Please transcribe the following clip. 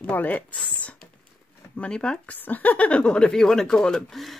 Wallets, money bags, whatever you want to call them.